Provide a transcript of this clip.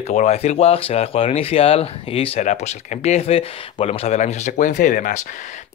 Que vuelva a decir WAG, será el jugador inicial y será pues el que empiece, volvemos a hacer la misma secuencia y demás.